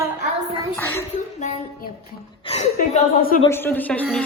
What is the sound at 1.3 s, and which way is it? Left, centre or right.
A woman's voice, centre.